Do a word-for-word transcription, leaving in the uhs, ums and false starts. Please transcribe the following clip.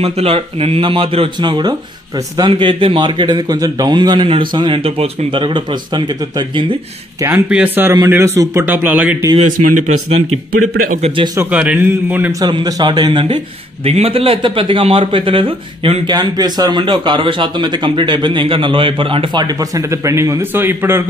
దిగుమతులు నిన్న మాదిరి వచ్చినా కూడా ప్రస్తుతానికి అయితే మార్కెట్ అనేది కొంచెం డౌన్ గానే నడుస్తుంది. ఎంతో పోల్చుకున్న ధర కూడా ప్రస్తుతానికి అయితే తగ్గింది. Can PSR మండిలో సూపర్ టాప్ అలాగే టీవీఎస్ మండి ప్రస్తుతానికి ఇప్పుడిప్పుడే ఒక జస్ట్ ఒక రెండు మూడు నిమిషాల ముందే స్టార్ట్ అయిందండి. దిగుమతుల్లో అయితే పెద్దగా మార్పు అయితే లేదు. Even can PSR మండి ఒక అరవై శాతం అయితే కంప్లీట్ అయిపోయింది. ఇంకా నలభై అంటే ఫార్టీ పర్సెంట్ అయితే పెండింగ్ ఉంది. సో ఇప్పటి వరకు.